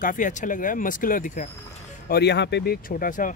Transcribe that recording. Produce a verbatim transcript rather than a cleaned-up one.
काफ़ी अच्छा लग रहा है, मस्कुलर दिख रहा है। और यहाँ पे भी एक छोटा सा।